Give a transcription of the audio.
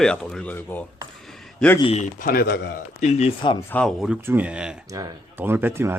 야 돈을 걸고 여기 판에다가 1, 2, 3, 4, 5, 6 중에 예. 돈을 베팅을.